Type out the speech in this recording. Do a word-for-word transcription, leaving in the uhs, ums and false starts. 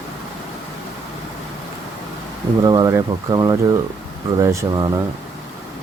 ഇവിടെ വളരെ പൊക്കമുള്ളൊരു പ്രദേശമാണ്.